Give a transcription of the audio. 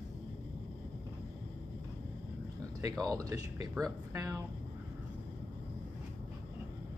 I'm just going to take all the tissue paper up for now.